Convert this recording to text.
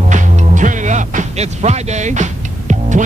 Turn it up. It's Friday.